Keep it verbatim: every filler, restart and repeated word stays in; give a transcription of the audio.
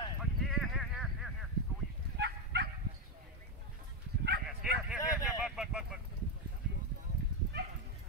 Here, here, here, here, here. Go easy. Yes, here, here, here, here. Bug, bug, bug, bug.